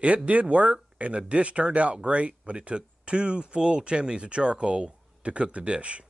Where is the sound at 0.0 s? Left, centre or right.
Right.